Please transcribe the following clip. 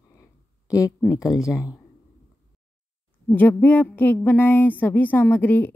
Cake निकल जाए। जब भी आप केक बनाएं, सभी सामग्री